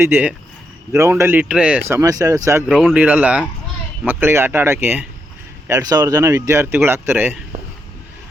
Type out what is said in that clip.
ಇದೆ. ಗ್ರೌಂಡಲ್ಲಿ ಇಟ್ಟರೆ ಸಮಸ್ಯೆ ಸಹ, ಗ್ರೌಂಡ್ ಇರಲ್ಲ ಮಕ್ಕಳಿಗೆ ಆಟ ಆಡೋಕ್ಕೆ. 2000 ಜನ ವಿದ್ಯಾರ್ಥಿಗಳಾಗ್ತಾರೆ.